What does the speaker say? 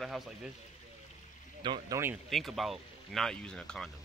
The house like this, don't even think about not using a condom.